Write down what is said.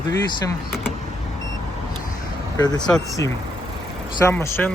8, 57. Вся машина.